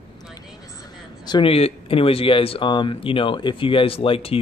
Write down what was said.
My name is Samantha. So anyways, you guys, you know, if you guys like to